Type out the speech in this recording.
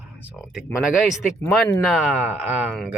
So tikman na guys, tikman na ang.